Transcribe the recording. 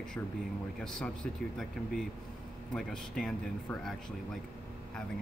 Picture being like a substitute that can be like a stand-in for actually like having.